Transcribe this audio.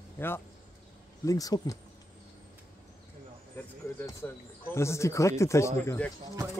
Ja. Links hooken. Das ist die korrekte Technik. Ja.